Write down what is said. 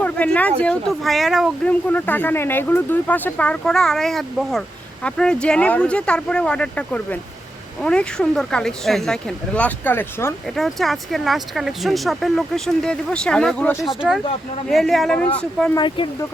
করবেন না, যেহেতু ভাইয়ারা অগ্রিম কোনো টাকা নেয় না। এগুলো দুই পাশে পার করা, 2.5 হাত বহর। আপনারা জেনে বুঝে তারপরে অর্ডারটা করবেন। অনেক সুন্দর কালেকশন দেখেন। এটা লাস্ট কালেকশন। এটা হচ্ছে আজকের লাস্ট কালেকশন। শপের লোকেশন দিয়ে দিব, শ্যামা cloth store, railway আলামিন সুপার মার্কেট দোকান।